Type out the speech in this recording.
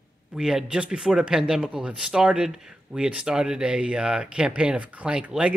We had, just before the Pandemical had started, we had started a campaign of Clank Legacy.